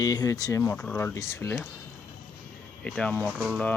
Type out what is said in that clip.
এই হয়েছে Motorola display. এটা মটোরোলা।